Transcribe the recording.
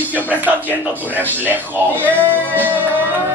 Siempre estás viendo tu reflejo.